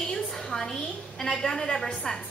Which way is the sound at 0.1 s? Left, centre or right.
Centre.